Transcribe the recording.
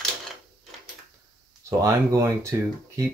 So I'm going to keep